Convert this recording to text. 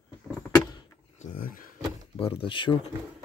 Так, бардачок.